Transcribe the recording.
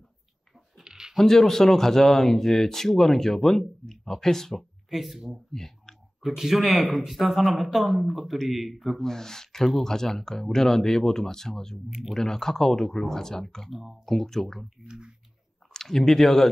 현재로서는 가장 이제 치고 가는 기업은 페이스북. 페이스북. 예. 그 기존에 그 비슷한 산업 했던 것들이 결국에는 결국 가지 않을까요? 우리나라 네이버도 마찬가지고, 우리나라 카카오도 글로 가지 않을까? 궁극적으로는. 엔비디아가.